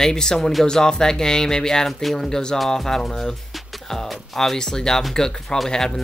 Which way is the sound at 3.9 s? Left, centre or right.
Centre.